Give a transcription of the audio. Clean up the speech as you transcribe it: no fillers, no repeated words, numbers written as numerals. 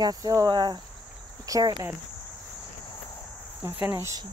I fill a carrot bed and finish.